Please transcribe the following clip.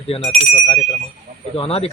ಅರ್ಪಿಸುವ ಕಾರ್ಯಕ್ರಮ ಇದು ಅನಾದಿ.